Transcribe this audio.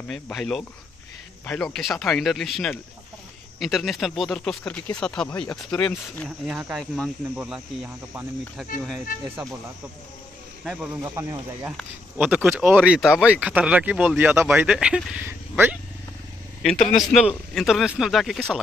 में भाई लोग कैसा था? International border cross करके कैसा था भाई एक्सपीरियंस? यहाँ का एक मंक ने बोला कि यहाँ का पानी मीठा क्यों है, ऐसा बोला, तो नहीं बोलूँगा, फनी हो जाएगा। वो तो कुछ और ही था भाई, खतरनाक ही बोल दिया था भाई ने। भाई, इंटरनेशनल जाके कैसा लगा?